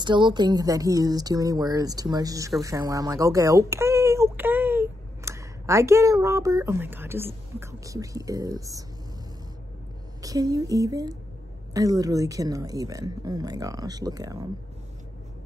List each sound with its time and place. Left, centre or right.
0.0 s speech: centre
10.2 s a woman's voice: centre